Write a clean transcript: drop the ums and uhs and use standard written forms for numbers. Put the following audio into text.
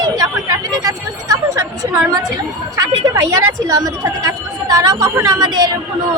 যখন ট্রাফিকে কাজ করছি তখন সব কিছু নর্মাল ছিল। সাথে যে ভাইয়ারা ছিল আমাদের সাথে কাজ করছে, তারাও কখনো আমাদের কোনো